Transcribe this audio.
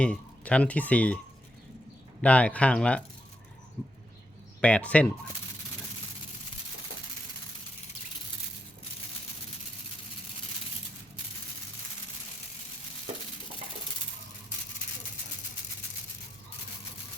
ชั้นที่ 4 ได้ข้างละ 8 เส้น